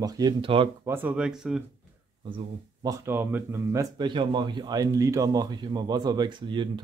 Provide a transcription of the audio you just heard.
Mache jeden Tag Wasserwechsel. Also mache da mit einem Messbecher, mache ich 1 Liter, mache ich immer Wasserwechsel jeden Tag.